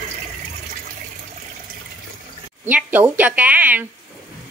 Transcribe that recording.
Nhắc chủ cho cá ăn.